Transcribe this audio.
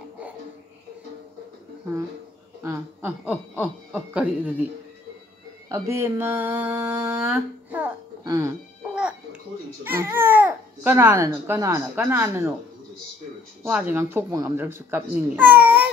ꯑꯣ, ꯑꯣ, ꯑꯣ, ꯀꯔꯤ ꯑꯗꯨꯗꯤ? ꯑꯕꯦꯝꯃ꯫ ꯀꯅꯥꯅꯅꯣ, ꯀꯅꯥꯅ, ꯀꯅꯥꯅꯅꯣ? ꯋꯥꯁꯦ ꯉꯥꯡꯊꯣꯛꯄ ꯉꯝꯗ꯭ꯔꯒꯁꯨ ꯀꯞꯅꯤꯡꯉꯤ꯫